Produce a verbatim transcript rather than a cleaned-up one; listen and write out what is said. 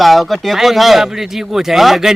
કે ટેકો થાય. આપણે ટેકો થાય. હા? લગન.